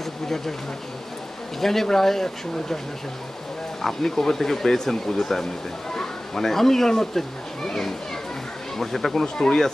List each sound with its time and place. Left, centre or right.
0.0 s a sound: centre
1.6 s speech: centre
3.8 s speech: centre
5.9 s a sound: centre
6.9 s speech: centre
9.2 s speech: left